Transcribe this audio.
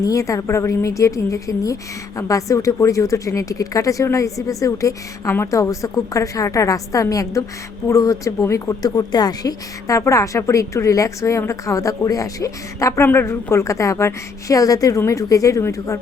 নিয়ে তারপর আবার ইমিডিয়েট ইঞ্জেকশন নিয়ে বাসে উঠে পড়ি, যেহেতু ট্রেনের টিকিট কাটা ছিল না। এসি বাসে উঠে আমার তো অবস্থা খুব খারাপ, সারাটা রাস্তা আমি একদম পুরো হচ্ছে বমি করতে করতে আসি। তারপর আসার পরে একটু রিল্যাক্স হয়ে আমরা খাওয়া দাওয়া করে আসি। তারপর আমরা কলকাতায় আবার শিয়ালদাতে রুমে ঢুকে যাই। রুমে ঢোকার।